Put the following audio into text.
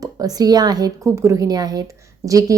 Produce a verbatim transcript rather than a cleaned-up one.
स्त्रिया आहेत, खूप गृहिणी आहेत जे की.